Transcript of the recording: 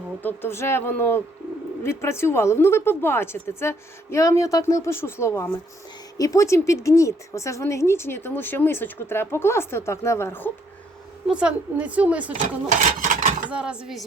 Тобто вже воно відпрацювало. Ну, ви побачите, це я вам його так не опишу словами. І потім під гніт. Оце ж вони гнічені, тому що мисочку треба покласти отак наверх. Хоп. Ну, це не цю мисочку, ну зараз візьму.